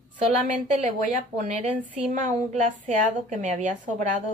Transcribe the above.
Solamente le voy a poner encima un glaseado que me había sobrado.